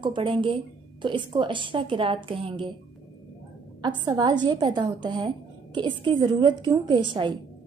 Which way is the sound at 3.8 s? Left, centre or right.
Centre.